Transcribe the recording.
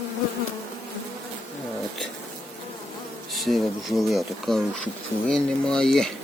От. Сила бджоли, а то кажуть, що пчоли немає.